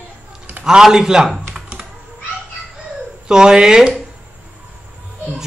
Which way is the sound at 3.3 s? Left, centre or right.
Centre.